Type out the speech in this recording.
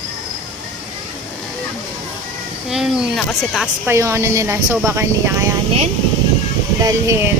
Ayun, nakasitaas pa yung ano nila. So, baka hindi niya kayanin dalhin.